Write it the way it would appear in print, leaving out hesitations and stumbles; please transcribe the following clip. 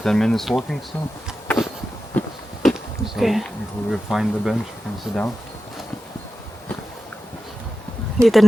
10 minutes walking still. So if we find the bench, we can sit down. Dito.